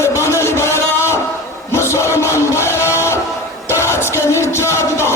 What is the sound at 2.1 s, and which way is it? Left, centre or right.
Music, left.